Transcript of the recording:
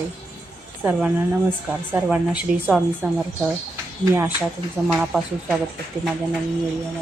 सर्वांना नमस्कार, सर्वांना श्री स्वामी समर्थ. मी आशा तुमचं मनापासून स्वागत करते माझ्या नवीन व्हिडिओमध्ये.